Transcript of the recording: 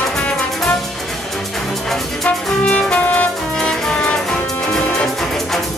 (no speech)